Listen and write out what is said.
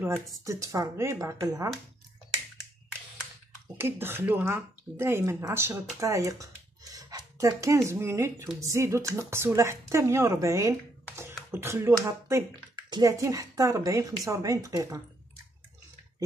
تدفى غير بعقلها. وكي تدخلوها دائما 10 دقائق حتى 15 minutes، وتزيدوا تنقصوا لها حتى 140، وتخلوها طيب 30 حتى 40 45 دقيقة.